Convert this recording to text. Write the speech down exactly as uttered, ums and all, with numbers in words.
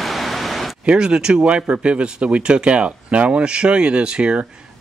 Here's the two wiper pivots that we took out. Now I want to show you this here.